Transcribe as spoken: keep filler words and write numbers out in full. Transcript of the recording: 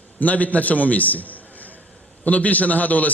Навіть на цьому місці. Воно більше нагадувало.